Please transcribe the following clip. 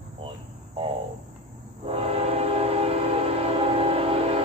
On all.